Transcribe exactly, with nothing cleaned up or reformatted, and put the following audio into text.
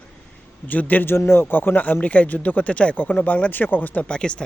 যুদ্ধের জন্য কখনো আমেরিকায় যুদ্ধ করতে চায়, কখনো বাংলাদেশে, কখনো পাকিস্তান।